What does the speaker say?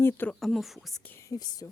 Нітроамофоски. І все.